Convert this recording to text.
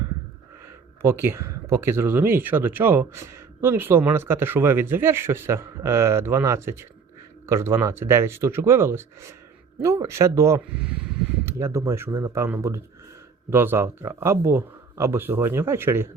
Поки зрозуміють, що до чого. Ну, одним словом, можна сказати, що вивід завершився. 12, кажу 12, 9 штучок вивелось. Ну, ще до. Я думаю, що вони, напевно, будуть до завтра. Або сьогодні ввечері.